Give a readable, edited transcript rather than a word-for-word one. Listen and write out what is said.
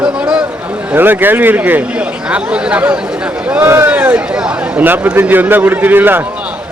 எவ்வளோ கேள்வி இருக்கு? 45 வந்தால் கொடுத்துருவீங்களா?